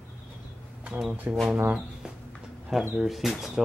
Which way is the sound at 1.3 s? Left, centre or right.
Right.